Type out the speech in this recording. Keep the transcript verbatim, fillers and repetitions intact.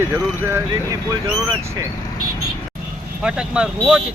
જરૂર છે. બ્રિજની ફૂલ જરૂરત છે. ફાટકમાં રોજ.